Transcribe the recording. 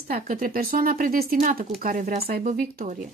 Către persoana predestinată cu care vrea să aibă victorie.